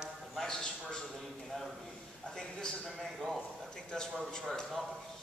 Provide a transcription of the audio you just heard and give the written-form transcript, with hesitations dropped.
the nicest person that you can ever be. I think this is the main goal. I think that's what we try to accomplish.